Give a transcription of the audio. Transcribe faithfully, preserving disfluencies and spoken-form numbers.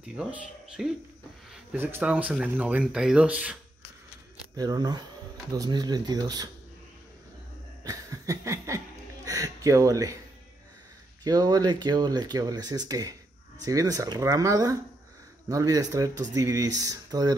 veintidós, sí. Pensé que estábamos en el noventa y dos, pero no, dos mil veintidós. Qué ole, qué ole, qué ole, qué ole. Así es que si vienes a Ramada, no olvides traer tus D V Ds. Todavía.